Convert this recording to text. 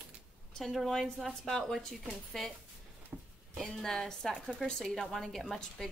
Tenderloins, that's about what you can fit in the StackCooker, so you don't want to get much bigger.